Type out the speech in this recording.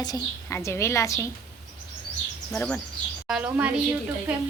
છે આજે વેલા છે, બરોબર. હાલો મારી યુટ્યુબ ફેમિલી.